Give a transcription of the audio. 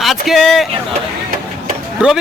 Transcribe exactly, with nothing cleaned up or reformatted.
আজকে রবি।